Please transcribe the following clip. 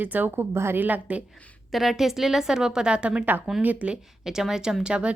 चव खूप भारी लागते. तर ठेचलेला सर्व पदार्थ मी टाकून घेतले. याच्यामध्ये चमचाभर.